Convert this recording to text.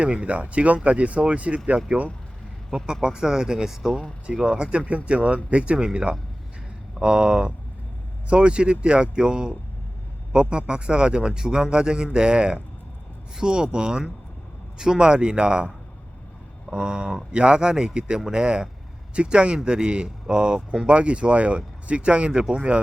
100점입니다. 지금까지 서울시립대학교 법학 박사과정에서도 지금 학점 평점은 100점입니다. 서울시립대학교 법학 박사과정은 주간과정인데 수업은 주말이나 야간에 있기 때문에 직장인들이 공부하기 좋아요. 직장인들 보면.